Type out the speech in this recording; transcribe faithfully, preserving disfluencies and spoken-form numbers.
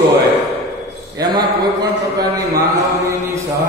હોય એમાં કોઈ પણ પ્રકારની માનવની સહાય.